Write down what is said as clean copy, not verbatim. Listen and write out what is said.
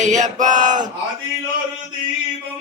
Ayyappa. அதிலொரு Deepam.